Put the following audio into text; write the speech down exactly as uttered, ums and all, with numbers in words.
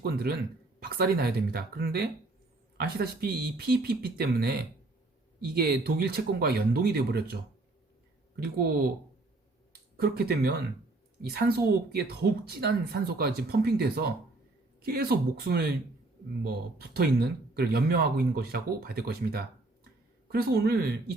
채권들은 박살이 나야 됩니다. 그런데 아시다시피 이 피이피피 때문에 이게 독일 채권과 연동이 되어버렸죠. 그리고 그렇게 되면 이 산소호흡기에 더욱 진한 산소가 지금 펌핑돼서 계속 목숨을 뭐 붙어 있는 그런 연명하고 있는 것이라고 봐야 될 것입니다. 그래서 오늘 이